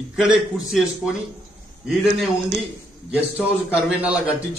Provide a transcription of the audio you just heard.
ఇక్కడే కుర్చీ వేసుకొని ఈడనే ఉండి గెస్ట్ హౌస్ కర్వేనలా కట్టించు.